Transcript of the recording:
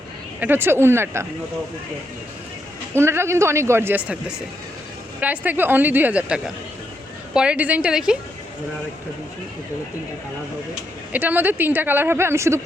এটা হচ্ছে উন্নাটা। উন্নাটাও খুব গর্জিয়াস। উন্নাটাও কিন্তু অনেক গর্জিয়াস থাকতেছে। প্রাইস থাকবে অনলি 2000 টাকা। পরের ডিজাইনটা দেখি। পরে আরেকটা দিচ্ছি, এটা হলো তিনটা কালার হবে। এটার মধ্যে তিনটা কালার হবে। আমি শুধু